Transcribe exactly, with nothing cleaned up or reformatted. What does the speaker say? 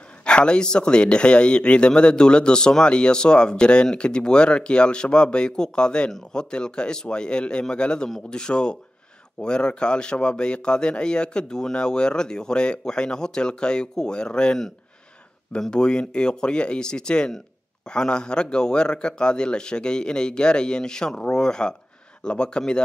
Xalay saqdii dhexe ay ciidamada dowladda Soomaaliya soo afjareen kadib weerarkii Al-Shabaab ay ku qaadeen hotelka S Y L ee magaalada Muqdisho. Weerarka Al-Shabaab ay qaadeen ayaa ka duwanaa weeraradii hore, waxayna hotelka ay ku weerareen bambooyin iyo qoryo ay siteen, waxaana ragga weerar ka qaaday la sheegay inay gaarayeen shan ruux, laba ka mid a.